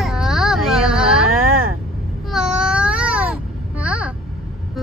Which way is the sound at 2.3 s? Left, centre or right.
Centre.